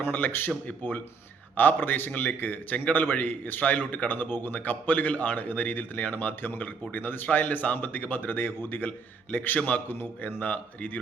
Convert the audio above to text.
ലക്ഷ്യം ഇപ്പോൾ ആ പ്രദേശങ്ങളിലേക്ക് ചെങ്കടൽ വഴി ഇസ്രായേലിലോട്ട് കടന്നു പോകുന്ന കപ്പലുകൾ ആണ് എന്ന രീതിയിൽ തന്നെയാണ് മാധ്യമങ്ങൾ റിപ്പോർട്ട് ചെയ്യുന്നത്. ഇസ്രായേലിന്റെ സാമ്പത്തിക ഭദ്രതയെ ഹൂതികൾ ലക്ഷ്യമാക്കുന്നു എന്ന രീതിയിൽ.